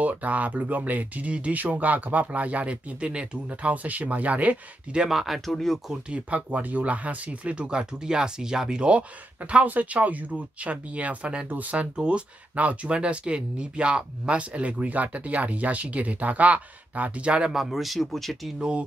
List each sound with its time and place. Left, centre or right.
0.0 s speech: right
5.0 s speech: centre
6.0 s speech: right
17.5 s speech: centre
18.6 s speech: right